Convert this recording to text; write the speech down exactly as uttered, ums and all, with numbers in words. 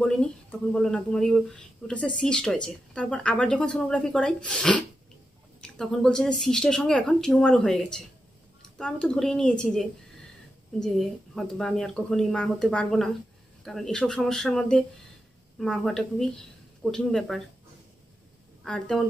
বলেনি, তখন বললো না তোমার ইউটেরাসে সিস্ট হয়েছে। তারপর আবার যখন সোনোগ্রাফি করাই তখন বলছে যে সিস্টের সঙ্গে এখন টিউমারও হয়ে গেছে। তো আমি তো ধরেই নিয়েছি যে যে হয়তো বা আমি আর কখনোই মা হতে পারবো না, কারণ এসব সমস্যার মধ্যে মা হওয়াটা খুবই কঠিন ব্যাপার। আর তেমন।